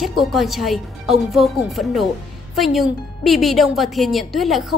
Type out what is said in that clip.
Chết của con trai, ông vô cùng phẫn nộ. Vậy nhưng, Bỉ Bỉ Đông và Thiên Nhận Tuyết lại không.